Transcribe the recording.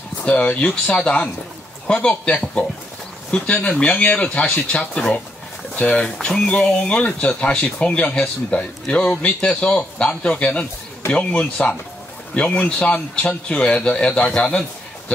육사단 회복됐고 그때는 명예를 다시 찾도록 중공을 다시 공경했습니다. 요 밑에서 남쪽에는 용문산 전투에다가는.